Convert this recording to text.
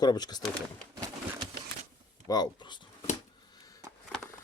Коробочка з телефоном. Вау, просто.